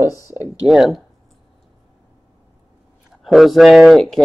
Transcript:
Again. Jose.